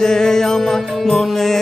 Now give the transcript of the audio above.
যে আমার মনে।